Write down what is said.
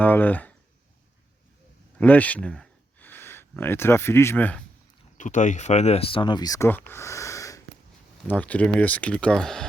Kanale leśnym. No i trafiliśmy tutaj fajne stanowisko, na którym jest kilka